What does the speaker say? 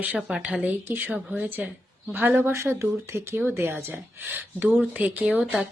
পয়সা পাঠালেই কি সব হয়ে যায়? ভালোবাসা দূর থেকেও দেয়া যায়, দূর থেকেও তা।